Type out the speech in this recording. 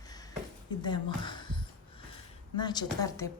Йдемо на четвертий.